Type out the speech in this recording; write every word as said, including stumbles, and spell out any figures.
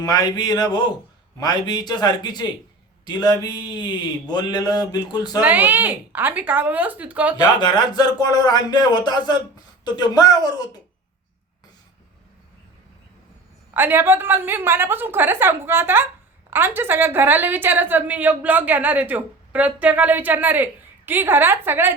मायबी ना भाऊ, मायबीच्या सारखीच आहे, तिला बी बोललेलं बिलकुल सहन होत नाही. नाही, आम्ही काम व्यवस्थित करतो. या घरात जर कोणावर अन्याय होत असेल तर ते मायावर होतो. आणि हे बघ, तुम्हाला मी मनापासून खरं सांगू का, आता आमच्या सगळ्या घराला विचारायचं, मी एक ब्लॉग घेणार आहे, तो प्रत्येकाला विचारणार आहे की घरात सगळ्यात.